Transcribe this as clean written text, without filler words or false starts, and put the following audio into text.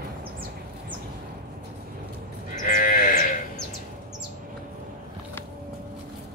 (no speech)